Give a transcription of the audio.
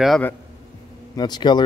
Have it. That's the color.